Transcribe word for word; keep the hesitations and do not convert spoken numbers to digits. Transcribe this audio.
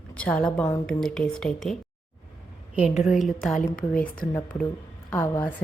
చాలా బాగుంటుంది టేస్ట్ అయితే. ఎండు రొయ్యలు తాలింపు వేస్తున్నప్పుడు ఆ వాసన.